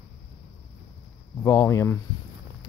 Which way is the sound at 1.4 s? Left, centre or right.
Centre.